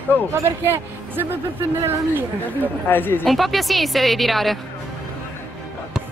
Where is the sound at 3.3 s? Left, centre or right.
Centre.